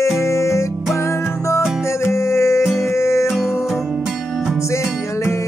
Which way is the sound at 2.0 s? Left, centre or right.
Left.